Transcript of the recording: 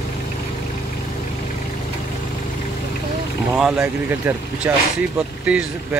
माल agriculture 8532।